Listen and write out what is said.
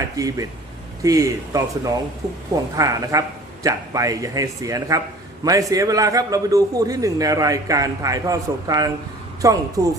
G-Bet ที่ตอบสนองทุกท่วงท่านะครับ จัดไปอย่าให้เสียนะครับ ไม่เสียเวลาครับเราไปดูคู่ที่ 1 ในรายการถ่ายทอดสดทางช่อง True.